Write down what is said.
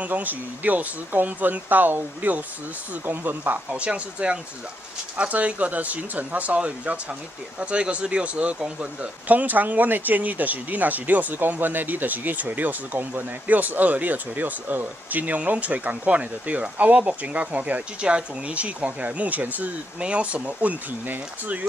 中是60公分到64公分吧，好像是这样子啊。啊，这一个的行程它稍微比较长一点，那这一个是62公分的。通常阮的建议就是，你若是60公分的，你就是去揣60公分的；62的，你就揣62的，尽量拢揣仝款的就对啦。啊，我目前甲看起来，这只的阻尼器看起来目前是没有什么问题呢。至于